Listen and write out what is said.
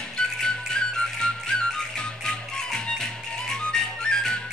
(no speech)